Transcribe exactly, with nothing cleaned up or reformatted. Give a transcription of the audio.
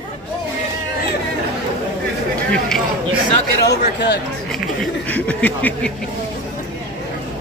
You suck it overcooked.